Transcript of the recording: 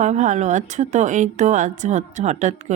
ভালো আছো। তো এই তো আজ হঠাৎ করে।